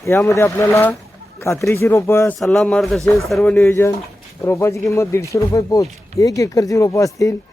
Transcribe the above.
यामध्ये आपल्याला खात्रीची रोपं, सल्ला, मार्गदर्शन, सर्व नियोजन. रोपाची किंमत 150 रुपये पोच. 1 एकरची रोपं असतील.